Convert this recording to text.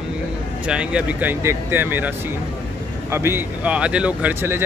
जाएंगे अभी कहीं, देखते हैं मेरा सीन। अभी आधे लोग घर चले जाए।